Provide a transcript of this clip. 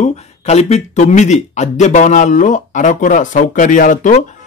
కలిపి 9 అద్దె భవనాల్లో అరకొర సౌకర్యాలతో.